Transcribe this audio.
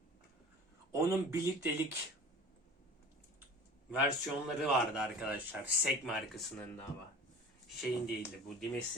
Onun 1 litrelik versiyonları vardı arkadaşlar. Sek markasının da ama. Şeyin değildi bu. Dimes'in.